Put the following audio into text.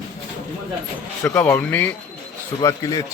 सका भाऊंनी सुरुवात केली आहे.